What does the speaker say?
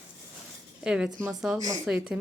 Evet, Masal masayı temiz.